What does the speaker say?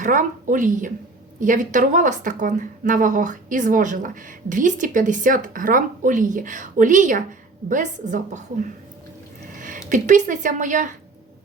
Грам олії. Я відтарувала стакан на вагах і зважила 250 грам олії. Олія без запаху. Підписниця моя.